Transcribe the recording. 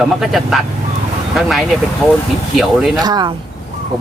มันก็จะตัด ข้างในเนี่ยเป็นโทนสีเขียวเลยนะ ค่ะ